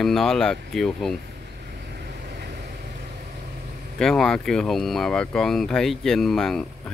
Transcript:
Em nó là kiều hùng. Cái hoa kiều hùng mà bà con thấy trên màn.